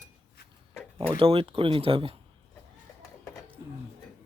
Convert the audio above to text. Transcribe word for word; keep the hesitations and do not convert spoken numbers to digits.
ওটা ওয়েট করে নিতে হবে।